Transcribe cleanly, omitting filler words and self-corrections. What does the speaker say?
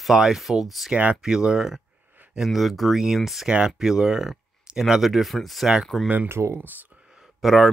fivefold scapular and the green scapular and other different sacramentals. But our